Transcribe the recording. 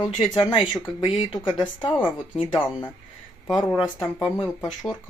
Получается, она еще как бы, я ей только достала вот недавно. Пару раз там помыл, пошоркал.